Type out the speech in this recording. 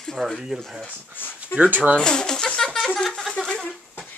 All right, you get a pass. Your turn.